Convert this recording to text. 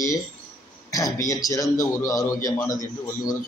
மிகச்சிறந்த ஒரு ஆரோக்கியமானது என்று வள்ளுவரும்.